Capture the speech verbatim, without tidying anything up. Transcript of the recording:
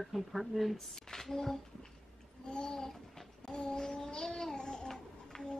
Compartments.